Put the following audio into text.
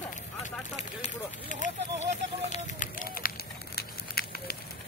ಸಾಕು ಸಾಕು, ಬಿಡು.